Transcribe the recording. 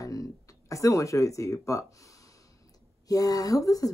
And I still won't show it to you, but yeah, I hope this has